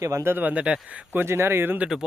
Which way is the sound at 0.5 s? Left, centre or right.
Right.